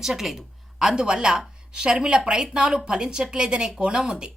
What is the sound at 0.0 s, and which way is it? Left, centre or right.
Speech, centre.